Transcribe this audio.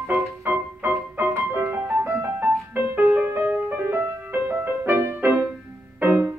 (no speech)